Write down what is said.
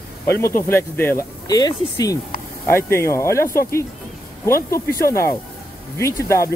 Olha o motoflex dela. Esse sim. Aí tem, ó, olha só que quanto opcional. 20W.